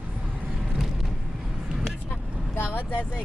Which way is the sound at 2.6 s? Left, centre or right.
Left.